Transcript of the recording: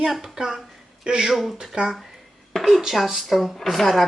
Jabłka, żółtka i ciasto.